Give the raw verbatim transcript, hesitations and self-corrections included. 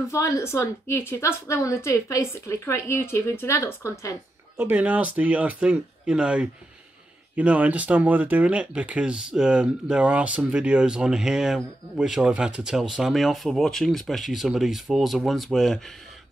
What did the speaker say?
Violence on YouTube. That's what they want to do, basically, create YouTube into an adults content. Not being nasty, I think, you know, you know, I understand why they're doing it, because um, there are some videos on here which I've had to tell Sammy off for watching, especially some of these Forza ones where